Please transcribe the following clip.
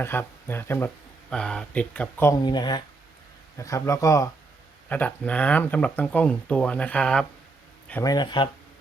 นะครับนะสำหรับ ติดกับกล้องนี้นะฮะ นะครับ แล้วก็ ระดับน้ำสำหรับตั้งกล้องหนึ่งตัวนะครับ แถมให้นะครับ